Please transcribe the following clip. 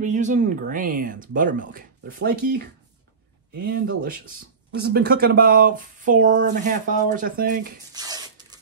Be using Grands buttermilk. They're flaky and delicious. This has been cooking about 4.5 hours, I think.